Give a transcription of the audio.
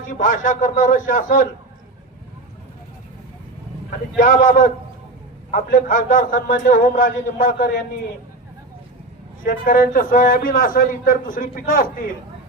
भाषा करणारं शासन आणि त्याबाबत आपले खासदार सन्मान्य ओमराजे निंबाळकर यांनी शेतकऱ्यांचं सोयाबीन असेल, इतर दुसरी पिकं असतील.